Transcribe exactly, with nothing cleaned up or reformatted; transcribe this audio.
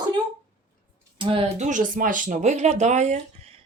Е, Дуже смачно виглядає.